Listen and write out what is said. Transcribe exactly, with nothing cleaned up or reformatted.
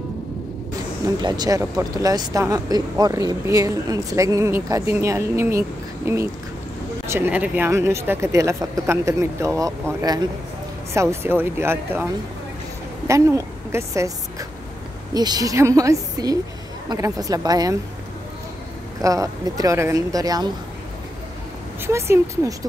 Nu-mi place aeroportul ăsta, e oribil, nu înțeleg nimica din el, nimic, nimic. Ce nervi am, nu știu dacă de la faptul că am dormit două ore sau sunt eu o idiotă, dar nu găsesc ieșirea măsii, măcar am fost la baie, că de trei ore îmi doream. Și mă simt, nu știu,